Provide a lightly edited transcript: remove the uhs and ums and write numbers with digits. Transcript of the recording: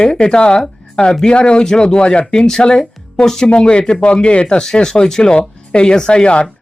এটা বিহারে হয়েছিল 2003 সালে, পশ্চিমবঙ্গে এটা শেষ হয়েছিল এই এসআইআর।